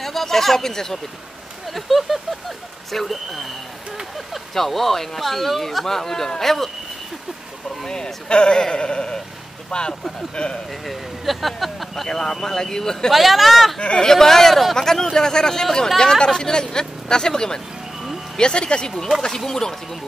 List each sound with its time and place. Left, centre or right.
0.0 s speech: centre
1.7 s speech: centre
4.6 s speech: centre
7.8 s speech: left
10.9 s speech: centre
12.1 s speech: centre
13.1 s speech: centre
13.9 s speech: centre
14.8 s speech: centre; by 18.9 s left
19.3 s speech: centre